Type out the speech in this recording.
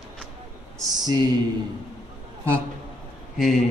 是客氣。